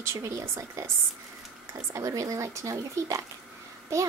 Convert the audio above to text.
Future videos like this, because I would really like to know your feedback. But yeah.